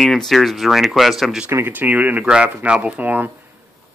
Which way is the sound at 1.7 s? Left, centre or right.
Right.